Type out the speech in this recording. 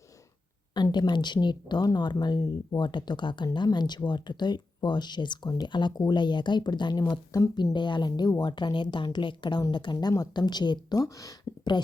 అంటే మంచినీటితో, నార్మల్ వాటర్తో కాకుండా మంచి వాటర్తో వాష్ చేసుకోండి. అలా కూల్ అయ్యాక ఇప్పుడు దాన్ని మొత్తం పిండేయాలండి. వాటర్ అనేది దాంట్లో ఎక్కడ ఉండకుండా మొత్తం చేత్తో ప్రెస్.